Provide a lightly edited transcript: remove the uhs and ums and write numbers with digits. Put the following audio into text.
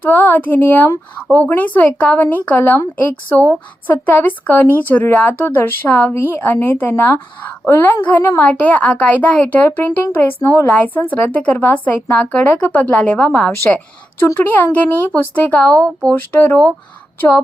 અધિનિયમ 1951ની કલમ 127 કની જરૂરિયાતો દર્શાવી અને તેના ઉલ્લંઘન માટે આ કાયદા હેઠળ પ્રિન્ટિંગ પ્રેસનો લાયસન્સ રદ કરવા સહિતના કડક પગલાં લેવામાં આવશે. ચૂંટણી અંગેની પુસ્તિકાઓ, પોસ્ટરો.